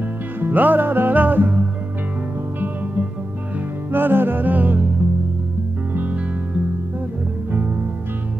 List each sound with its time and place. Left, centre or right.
0.4 s music: right
3.9 s music: right
7.5 s music: right